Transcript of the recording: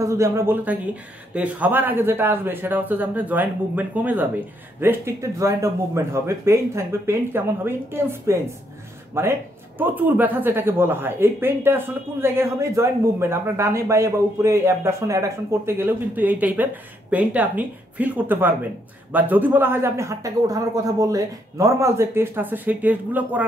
যদি আমরা বলে থাকি, তো সবার আগে যেটা আসবে সেটা হচ্ছে যে আপনার জয়েন্ট মুভমেন্ট কমে যাবে, restricted joint of movement হবে, পেইন থাকবে। পেইন কেমন হবে? ইন্টেন্স পেইন্স, মানে প্রচুর ব্যথা যেটাকে বলা হয়। এই পেইনটা আসলে কোন জায়গায় হবে? জয়েন্ট মুভমেন্ট, আপনার ডানে বাঁয়ে বা উপরে অ্যাবডাকশন অ্যাডাকশন করতে গেলেও কিন্তু এই টাইপের পেইনটা আপনি ফিল করতে পারবেন। বা যদি বলা হয় যে আপনি হাতটাকে ওঠানোর কথা বললে নর্মাল যে টেস্ট আছে সেই টেস্টগুলো করার